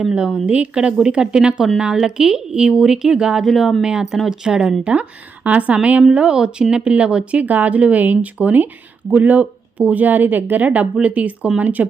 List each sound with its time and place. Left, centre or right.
0.1 s a woman's voice: right
3.4 s a woman's voice: centre
4.8 s speech: right
6.0 s speech: right
7.4 s speech: right